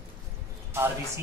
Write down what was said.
RBC.